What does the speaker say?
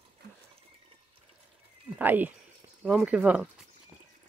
Tá aí. Vamos que vamos.